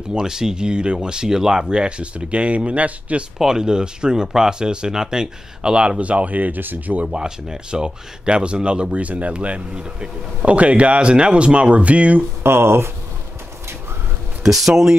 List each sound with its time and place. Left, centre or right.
0.1 s speech: centre; by 3.3 s right
3.3 s speech: centre; by 7.0 s right
7.0 s speech: right
8.9 s speech: right
12.4 s speech: right
14.4 s speech: centre